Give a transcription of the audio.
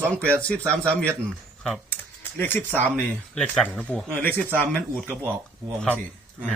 28 13 31 ครับ เลข13นี่ เลขกันนะปู่ เออเลข13แม่นอูดก็บอกกูว่า ครับ สิ